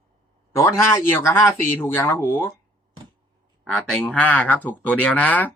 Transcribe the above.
โต๊ด5เอี่ยวกับ54ถูกอย่างละหู เต็ง5ครับ ถูกตัวเดียวนะ